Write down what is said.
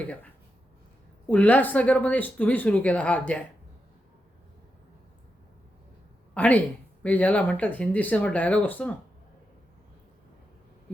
केला. उल्हासनगरमध्ये तुम्ही सुरू केला हा अध्याय. आणि म्हणजे ज्याला म्हणतात हिंदी सिनेमा डायलॉग असतो ना.